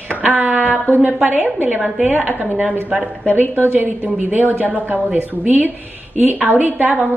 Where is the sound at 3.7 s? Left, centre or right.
Right.